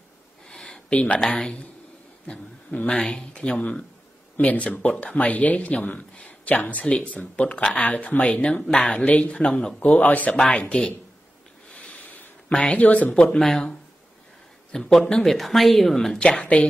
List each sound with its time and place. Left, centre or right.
0.5 s a sound: centre
0.9 s speech: left
9.8 s speech: left
10.3 s speech: left
11.7 s a sound: left
12.7 s speech: left
13.1 s speech: centre
13.4 s a woman's voice: centre
16.2 s speech: left